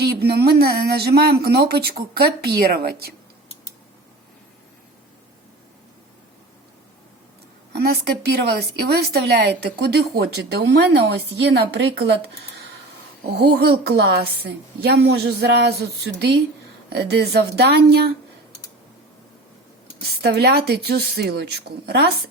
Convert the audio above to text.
Ми нажимаємо кнопочку «Копировать». Вона скопірувалась, і ви вставляєте куди хочете. У мене ось є, наприклад, Google класи. Я можу зразу сюди, де завдання, вставляти цю силочку. Раз.